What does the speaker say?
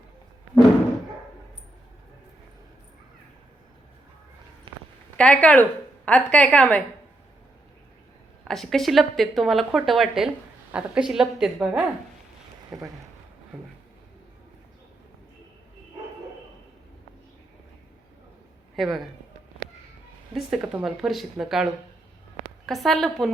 काय काळू, आत काय काम आहे? अशी कशी लपतेत तुम्हाला खोटं वाटेल, आता कशी लपतेत बघा. हे बघा, हे बघा. हे बघा, दिसते का तुम्हाला फरशीतनं काळू कसा लपून?